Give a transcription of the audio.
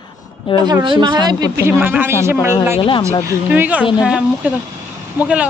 এবার গুছিয়ে স্নান করতে নেমেছে, স্নান করা হয়ে গেলে আমরা দুজনে খেয়ে নেবো। মুখে দাও, মুখে।